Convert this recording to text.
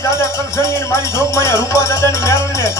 દાદા કરશનની, મારી જોગમાયા રૂપા દાદાની મેલડીને.